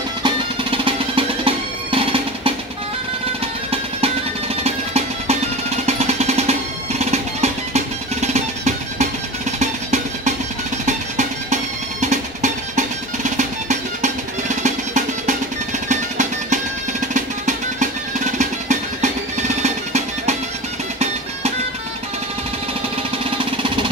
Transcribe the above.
(no speech)